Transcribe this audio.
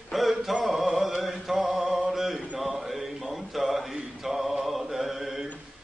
Tare tare na e montahi tare.